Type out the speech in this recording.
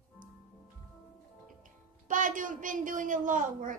But I've been doing a lot of work.